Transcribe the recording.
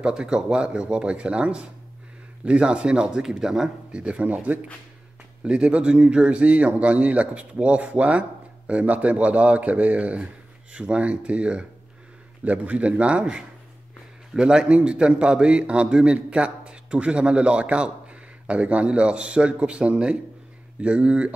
Patrick Roy, le roi par excellence. Les anciens Nordiques, évidemment, les défunts Nordiques. Les Devils du New Jersey ont gagné la Coupe trois fois. Martin Brodeur, qui avait souvent été la bougie d'allumage. Le Lightning du Tampa Bay, en 2004, tout juste avant le lockout, avait gagné leur seule Coupe Stanley. Il y a eu